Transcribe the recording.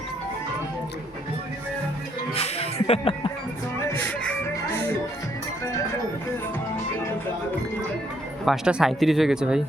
5:37 হয়ে গেছে ভাই।